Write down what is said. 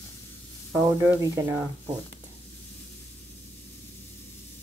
Powder we gonna put.